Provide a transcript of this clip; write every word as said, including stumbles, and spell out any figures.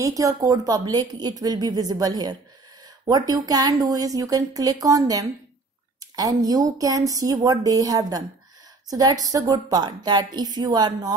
Make your code public, it will be visible here. What you can do is you can click on them and you can see what they have done. So that's the good part, that if you are not